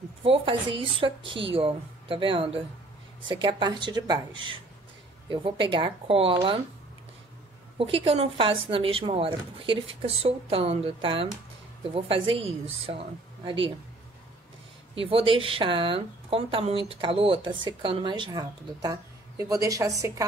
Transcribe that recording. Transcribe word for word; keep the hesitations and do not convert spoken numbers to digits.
Vou fazer isso aqui, ó, tá vendo? Isso aqui é a parte de baixo. Eu vou pegar a cola. Por que que eu não faço na mesma hora? Porque ele fica soltando, tá? Eu vou fazer isso, ó, ali. E vou deixar, como tá muito calor, tá secando mais rápido, tá? Eu vou deixar secar.